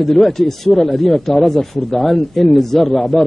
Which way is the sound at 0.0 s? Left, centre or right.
Centre.